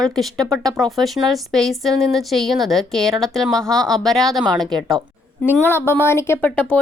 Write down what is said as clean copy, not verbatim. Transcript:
ഇഷ്ടപ്പെട്ട പ്രൊഫഷണൽ സ്പേസിൽ നിന്ന് ചെയ്യുന്നത് കേരളത്തിൽ മഹാ അപരാധമാണ് കേട്ടോ. നിങ്ങൾ അപമാനിക്കപ്പെട്ടപ്പോൾ.